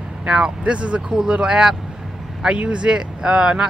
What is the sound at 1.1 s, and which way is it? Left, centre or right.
Speech, right.